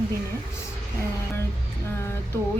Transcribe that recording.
দিনে। তো।